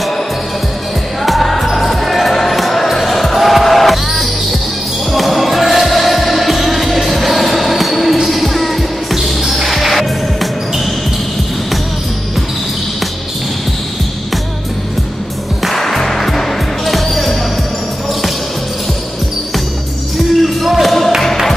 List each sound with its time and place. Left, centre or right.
1.2 s music: centre
15.7 s music: centre
20.6 s music: centre